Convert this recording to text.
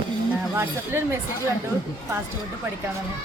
വാട്സപ്പിലൊരു message കണ്ടു, fast food പഠിക്കാമെന്ന്.